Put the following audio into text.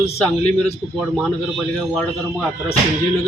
सांगली मिरज कुपवाड महानगरपालिका वार्ड क्रमांक 11 संजयनगर.